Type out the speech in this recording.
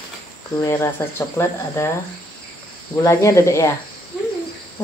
Kue rasa coklat ada gulanya, Dedek ya.